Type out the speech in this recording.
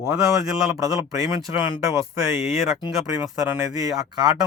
గోదావరి జిల్లాలో ప్రజలు ప్రేమించడం అంటే వస్తే ఏ ఏ రకంగా ప్రేమిస్తారనేది ఆ కాటన్.